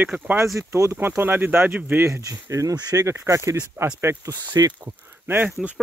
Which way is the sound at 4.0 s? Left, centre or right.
Right.